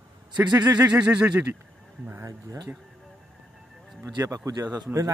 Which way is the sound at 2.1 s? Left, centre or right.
Right.